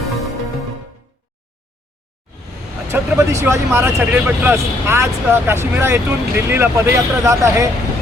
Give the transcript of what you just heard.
Chhatrapati Shivaji Maharaj charitable trust आज काशीमिरा येथून दिल्लीला पदयात्रा जात आहे.